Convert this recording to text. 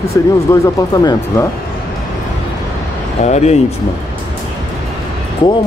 Que seriam os dois apartamentos, né? A área íntima. Como